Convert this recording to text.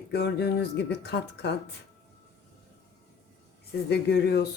Gördüğünüz gibi kat kat. Siz de görüyorsunuz.